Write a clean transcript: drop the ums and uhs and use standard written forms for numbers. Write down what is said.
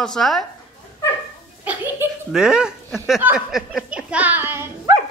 Outside? There? God.